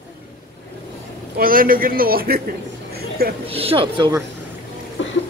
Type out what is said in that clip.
Orlando, get in the water. Shut up, Silver.